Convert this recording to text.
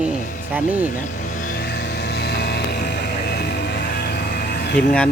ซานี่นะ ทีมงาน